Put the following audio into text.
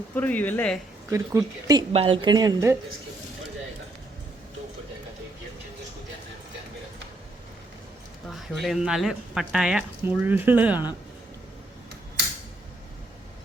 Super view അല്ലേ? ഒരു കുട്ടി ബാൽക്കണി ഉണ്ട്. ഇവിടെ നിന്നാൽ പട്ടായ മുള്ള് കാണാം.